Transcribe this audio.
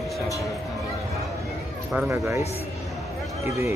பாருங்கள் கைஸ், இது.